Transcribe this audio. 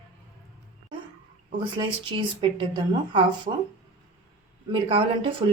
ఒక slice cheese పెట్టేద్దాము, half. మీరు కావాలంటే ఫుల్.